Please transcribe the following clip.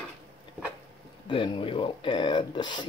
Then we will add the